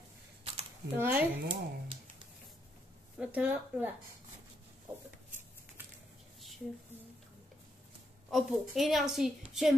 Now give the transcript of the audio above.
Notre tournoi. Maintenant, voilà. Oh bon, énergie. J'aime.